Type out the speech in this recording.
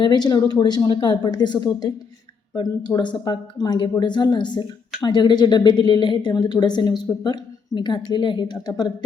रव्याचे लाडू थोडेसे मला काळपट दिसत होते, पण थोडासा पाक मागे पुढे झाला असेल. माझ्याकडे जे डबे दिलेले आहेत त्यामध्ये थोडेसे न्यूजपेपर मी घातलेले आहेत. आता प्रत्येक.